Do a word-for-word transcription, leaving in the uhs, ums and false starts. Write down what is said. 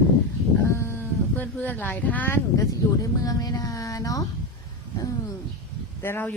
เออเพื่อนๆหลายท่านก็จะอยู่ในเมืองในนาเนาะ เออ แต่เรา